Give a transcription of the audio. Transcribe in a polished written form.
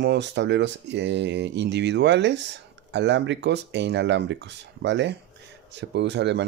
Tableros individuales, alámbricos e inalámbricos, ¿vale? Se puede usar de manera